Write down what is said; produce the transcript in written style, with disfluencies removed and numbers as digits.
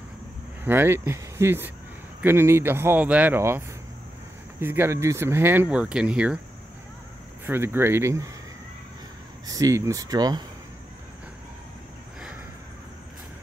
Right? He's going to need to haul that off. He's got to do some handwork in here for the grading, seed and straw.